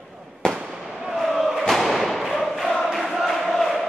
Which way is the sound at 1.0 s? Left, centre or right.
Centre.